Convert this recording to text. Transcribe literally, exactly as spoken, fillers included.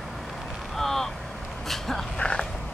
Oh.